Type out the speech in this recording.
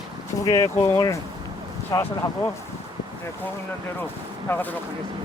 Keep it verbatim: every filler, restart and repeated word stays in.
두 개의 공을 샷을 하고 네, 공 있는 대로 나가도록 하겠습니다.